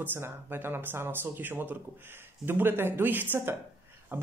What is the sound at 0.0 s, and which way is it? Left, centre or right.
A woman's voice, right.